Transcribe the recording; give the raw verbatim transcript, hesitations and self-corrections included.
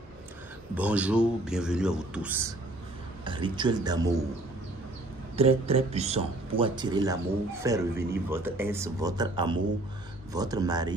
Bonjour, bienvenue à vous tous. Rituel d'amour, très très puissant pour attirer l'amour, faire revenir votre ex, votre amour, votre mari.